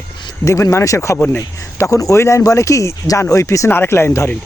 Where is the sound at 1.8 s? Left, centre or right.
Left.